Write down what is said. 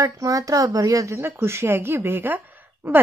ಮಾತ್ರ ಅವ್ರು ಬರೆಯೋದ್ರಿಂದ ಖುಷಿಯಾಗಿ ಬೇಗ.